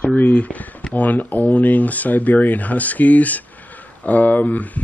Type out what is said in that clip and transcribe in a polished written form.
On owning Siberian Huskies.